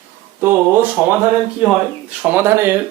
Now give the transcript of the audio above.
তো সমাধানের কি হয়? সমাধানের।